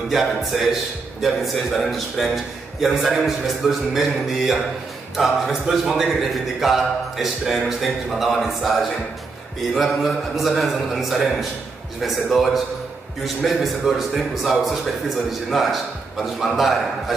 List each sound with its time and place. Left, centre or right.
0.1 s a man's voice: centre